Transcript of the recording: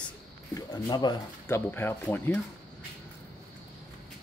Got another double power point here.